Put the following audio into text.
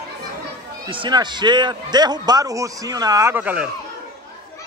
Piscina cheia. Derrubaram o Russinho na água, galera.